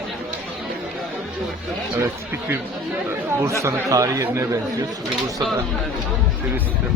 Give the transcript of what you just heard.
Evet, tipik bir Bursa'nın tarihi yerine benziyor. Çünkü Bursa'da turist.